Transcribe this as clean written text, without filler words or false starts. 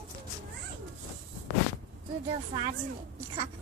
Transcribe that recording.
这个房子，你看。